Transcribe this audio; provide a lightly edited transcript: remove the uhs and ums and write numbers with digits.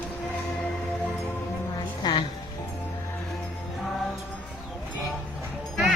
วัดค่ะ